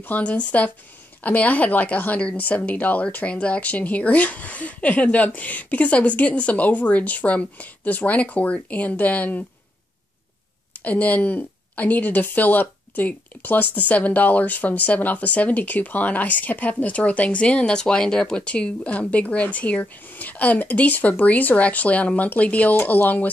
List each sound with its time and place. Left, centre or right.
0.1 s a woman's voice: centre
10.8 s a woman's voice: left